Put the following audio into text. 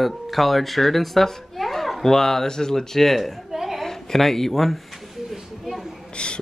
Collared shirt and stuff? Yeah. Wow, this is legit. Better. Can I eat one? Yeah.